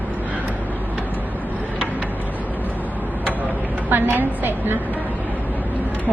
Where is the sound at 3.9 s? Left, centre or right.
Right.